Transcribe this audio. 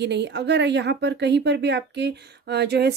नहीं। अगर यहाँ पर कहीं पर भी आपके जो है।